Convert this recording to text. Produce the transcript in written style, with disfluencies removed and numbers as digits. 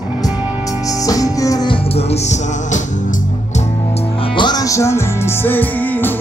Sem querer dançar, agora já nem sei.